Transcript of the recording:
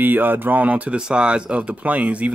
Be drawn onto the sides of the planes, even